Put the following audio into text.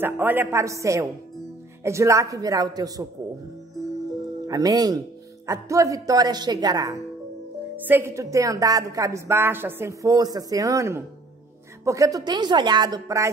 Olha para o céu. É de lá que virá o teu socorro. Amém? A tua vitória chegará. Sei que tu tem andado cabisbaixa, sem força, sem ânimo, porque tu tens olhado para as